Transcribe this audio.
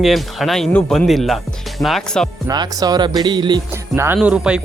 ಹಣ ಇನ್ನೂ ಬಂದಿಲ್ಲ. 4000 ಬಿಡಿ, ಇಲ್ಲಿ 400 ರೂಪಾಯಿ.